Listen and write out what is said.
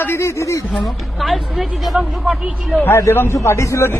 দিদি দিদি। কাল শুনেছি দেবাংশু পাঠিয়েছিল। হ্যাঁ, দেবাংশু পাঠিয়েছিল।